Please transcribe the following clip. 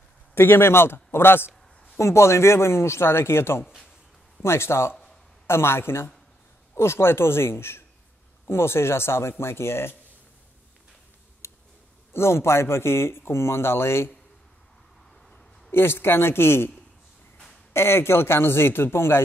Fiquem bem, malta. Um abraço. Como podem ver, vou-me mostrar aqui então como é que está a máquina. Os coletorzinhos, como vocês já sabem como é que é. Dou um pipe aqui, como manda a lei. Este cano aqui é aquele canozito para um gajo.